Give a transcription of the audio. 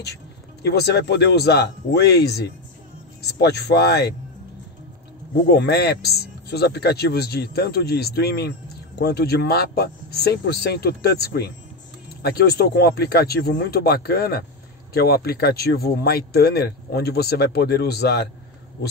E você vai poder usar Waze, Spotify, Google Maps, seus aplicativos tanto de streaming quanto de mapa, 100% touchscreen. Aqui eu estou com um aplicativo muito bacana, que é o aplicativo MyTuner, onde você vai poder usar o